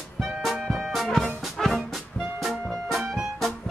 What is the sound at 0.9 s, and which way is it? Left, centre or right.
Music, centre.